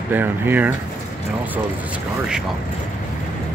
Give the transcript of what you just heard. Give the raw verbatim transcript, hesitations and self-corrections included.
Down here, and also the cigar shop.